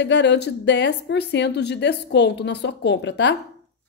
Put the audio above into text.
Garante 10% de desconto na sua compra, tá?